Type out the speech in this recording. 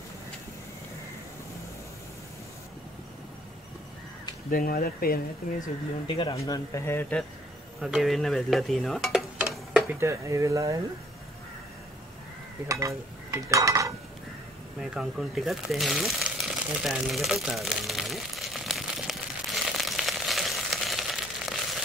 දැන් ඔයාලට පේනවා ඇති මේ සුදු ලුණු ටික රන්වන් පැහැයට වගේ වෙන්න බැදලා තිනවා. අපිට ඒ වෙලාවෙම අපි හදා පිට මේ කංකුන් ටිකත් එහෙම මේ පෑන් එකට දාගන්න ඕනේ.